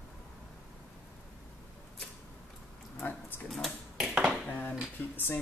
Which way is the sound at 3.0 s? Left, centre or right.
Left.